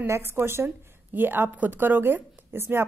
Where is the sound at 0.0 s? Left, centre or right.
Right.